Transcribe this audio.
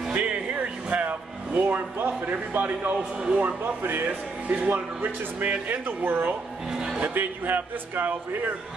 Then here you have Warren Buffett. Everybody knows who Warren Buffett is. He's one of the richest men in the world. And then you have this guy over here.